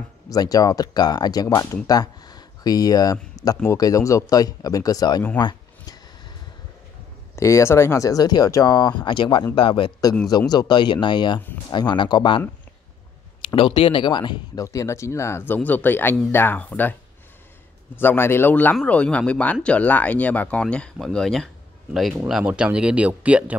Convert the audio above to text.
Dành cho tất cả anh chị em các bạn chúng ta khi đặt mua cây giống dâu tây ở bên cơ sở anh Hoàng. Thì sau đây anh Hoàng sẽ giới thiệu cho anh chị em các bạn chúng ta về từng giống dâu tây hiện nay anh Hoàng đang có bán. Đầu tiên này các bạn này, đầu tiên đó chính là giống dâu tây anh đào đây. Dòng này thì lâu lắm rồi nhưng mà mới bán trở lại nha bà con nhé, mọi người nhé. Đây cũng là một trong những cái điều kiện cho